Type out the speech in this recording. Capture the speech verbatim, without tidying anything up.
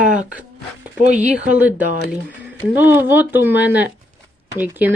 Так, поїхали далі. Ну, от у мене які.